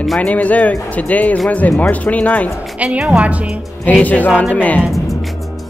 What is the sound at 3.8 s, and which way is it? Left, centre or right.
Speech, left.